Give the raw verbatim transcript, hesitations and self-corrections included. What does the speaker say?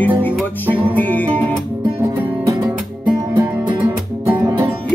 Give me what you need.